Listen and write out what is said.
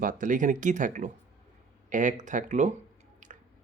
বাদ। তাহলে এখানে কি থাকলো? 1 থাকলো।